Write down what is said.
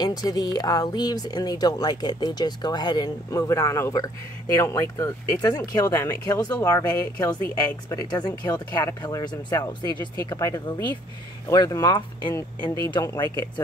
into the leaves and they don't like it. They just go ahead and move it on over. They don't like it doesn't kill them. It kills the larvae, it kills the eggs, but it doesn't kill the caterpillars themselves. They just take a bite of the leaf or the moth and they don't like it. So